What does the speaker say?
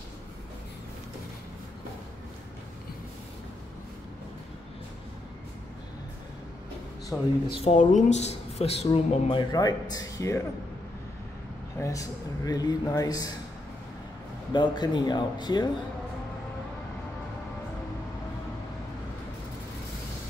Sorry, there's four rooms. First room on my right here has a really nice balcony out here.